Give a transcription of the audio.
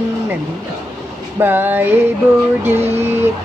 Baik budi.